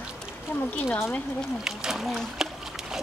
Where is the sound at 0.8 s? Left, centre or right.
Left.